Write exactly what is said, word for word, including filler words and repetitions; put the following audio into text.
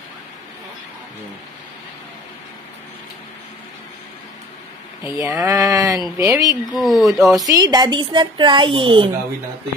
Ayan. Very good. Oh, see? Daddy is not crying. Agawin natin.